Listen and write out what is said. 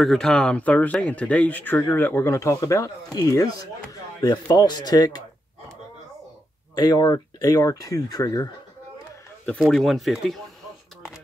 Trigger Time Thursday, and today's trigger that we're going to talk about is the Fostech AR2 trigger, the 4150.